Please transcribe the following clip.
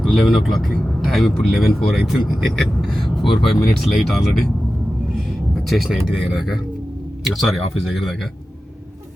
11 ఓ క్లాక్కి. టైం ఇప్పుడు 11:04 అవుతుంది. 4-5 minutes late already. వచ్చేసిన ఇంటి దగ్గర దాకా, సారీ, ఆఫీస్ దగ్గర దాకా.